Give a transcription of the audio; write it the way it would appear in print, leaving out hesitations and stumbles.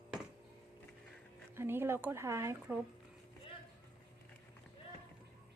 อันนี้เราก็ทาให้ครบ